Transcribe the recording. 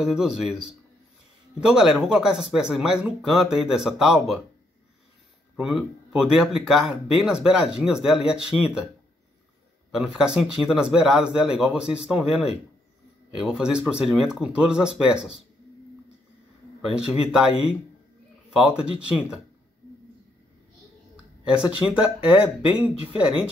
Fazer duas vezes. Então, galera, eu vou colocar essas peças mais no canto aí dessa tauba, para poder aplicar bem nas beiradinhas dela e a tinta, para não ficar sem tinta nas beiradas dela, igual vocês estão vendo aí. Eu vou fazer esse procedimento com todas as peças, para a gente evitar aí falta de tinta. Essa tinta é bem diferente.